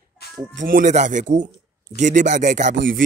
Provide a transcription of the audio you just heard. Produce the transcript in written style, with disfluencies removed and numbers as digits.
Pou m onèt avèk ou, gen de bagay k ap rive.